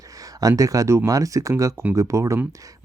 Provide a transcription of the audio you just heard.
అంతేకాదు మానసికంగా కుంగిపోవడం.